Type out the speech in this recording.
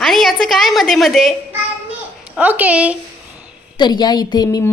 आणि याचं काय मध्ये मध्ये? ओके. तर या इथे मी.